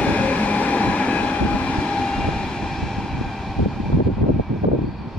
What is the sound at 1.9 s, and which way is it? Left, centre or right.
Vehicle, centre.